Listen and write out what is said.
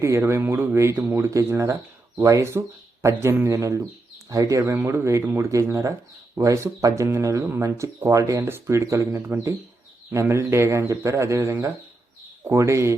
23, wait 3 కేజీలన్నర, వయసు 18 నెలలు. Height 23, wait 3 కేజీలన్నర, వయసు 18 నెలలు. మంచి quality and speed కలిగినటువంటి నెమలి డేగ అని చెప్పారు. అదేవిధంగా కోడి.